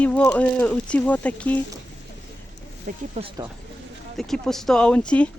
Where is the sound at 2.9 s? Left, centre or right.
Right.